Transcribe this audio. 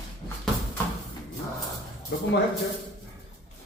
몇 번만 해보세요.